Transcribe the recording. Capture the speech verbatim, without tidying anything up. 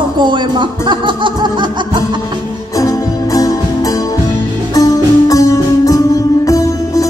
歌的吗？